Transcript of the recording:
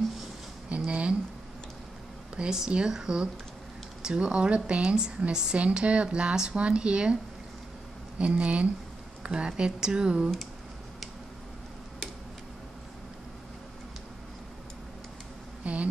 And then place your hook through all the bands on the center of last one here, and then grab it through and